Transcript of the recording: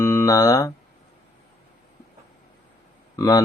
না।